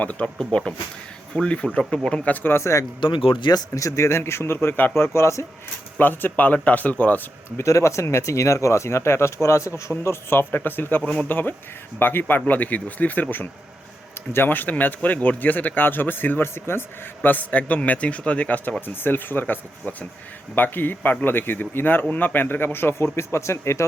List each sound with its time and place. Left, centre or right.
0.0 s speech: left
0.3 s speech: centre
2.2 s speech: left
2.6 s speech: left
5.1 s speech: left
6.0 s speech: left
7.6 s speech: left
9.9 s a man's voice: left
10.5 s a man's voice: left
14.3 s speech: left
17.2 s speech: left
18.9 s a man's voice: left